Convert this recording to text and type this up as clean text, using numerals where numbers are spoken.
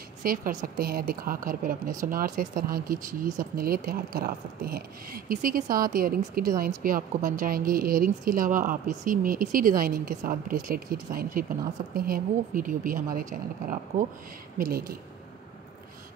Save कर सकते हैं, दिखा कर फिर अपने सुनार से इस तरह की चीज़ अपने लिए तैयार करा सकते हैं। इसी के साथ इयररिंग्स के डिज़ाइंस भी आपको बन जाएंगे। इयररिंग्स के अलावा आप इसी डिज़ाइनिंग के साथ ब्रेसलेट की डिज़ाइन भी बना सकते हैं। वो वीडियो भी हमारे चैनल पर आपको मिलेगी।